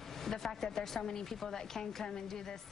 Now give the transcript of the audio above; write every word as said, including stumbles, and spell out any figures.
The fact that there's so many people that can come and do this.